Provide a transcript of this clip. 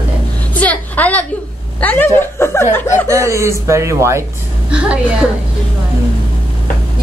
Teacher, I love you. I love you. Teacher, Ethel is very white. Yeah, she's white.